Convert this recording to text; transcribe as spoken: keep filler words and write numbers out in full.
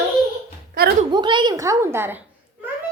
કારો તું ભૂખ લાગી ને ખાવું ને તારે?